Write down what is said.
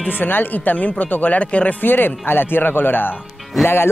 Institucional y también protocolar que refiere a la Tierra Colorada. La